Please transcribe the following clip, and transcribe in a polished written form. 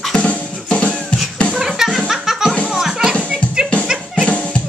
(no speech)